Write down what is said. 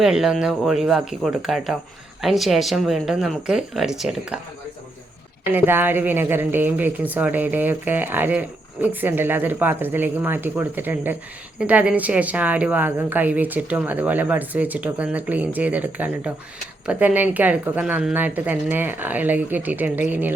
വെള്ളം ഒന്ന് ഒഴിവാക്കി കൊടുക്കാം കേട്ടോ. അതിന് ശേഷം വീണ്ടും നമുക്ക് വടിച്ചെടുക്കാം. ഞാനിതാ ഒരു വിനെഗറിന്റെയും ബേക്കിംഗ് സോഡയുടെയും ഒക്കെ ആ ഒരു മിക്സ് ഉണ്ടല്ലോ, അതൊരു പാത്രത്തിലേക്ക് മാറ്റി കൊടുത്തിട്ടുണ്ട്. എന്നിട്ട് അതിന് ശേഷം ആ ഒരു ഭാഗം കൈ വെച്ചിട്ടും അതുപോലെ ബഡ്സ് വെച്ചിട്ടൊക്കെ ഒന്ന് ക്ലീൻ ചെയ്തെടുക്കുകയാണ് കേട്ടോ. അപ്പോൾ തന്നെ എനിക്ക് അഴുക്കൊക്കെ നന്നായിട്ട് തന്നെ ഇളകി കിട്ടിയിട്ടുണ്ട്. ഇനി.